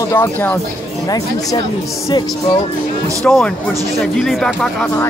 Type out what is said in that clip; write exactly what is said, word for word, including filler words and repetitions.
Dogtown in nineteen seventy-six, bro, was stolen when she said, "You leave back, back, back, back."